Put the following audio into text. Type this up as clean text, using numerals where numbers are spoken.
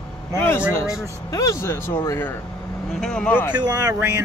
Who is this? Who is this over here? Who am I? Look who I ran